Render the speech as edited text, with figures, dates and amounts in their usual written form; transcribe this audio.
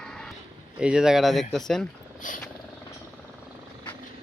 এই যে জায়গাটা দেখতেছেন।